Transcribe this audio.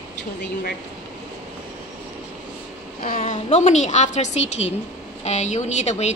To the inverter. Normally after setting, you need to wait.